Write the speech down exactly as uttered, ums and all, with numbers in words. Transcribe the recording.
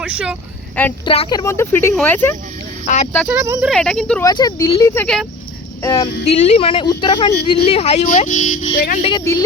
অবশ্য ট্রাকের মধ্যে ফিটিং হয়েছে। আর তাছাড়া বন্ধুরা, এটা কিন্তু রয়েছে দিল্লি থেকে, দিল্লি মানে উত্তরাখণ্ড দিল্লি হাইওয়ে। তো এখান থেকে দিল্লি।